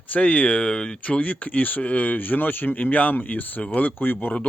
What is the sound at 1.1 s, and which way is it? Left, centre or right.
Speech, left.